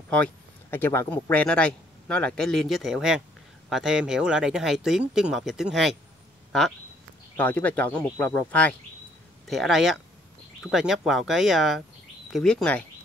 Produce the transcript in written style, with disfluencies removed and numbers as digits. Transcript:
Thôi, anh chị vào cái mục brand ở đây, nó là cái link giới thiệu ha. Và theo em hiểu là ở đây nó hai tuyến, tuyến 1 và tuyến 2. Đó. Rồi chúng ta chọn cái mục là profile. Thì ở đây á, chúng ta nhấp vào cái viết này.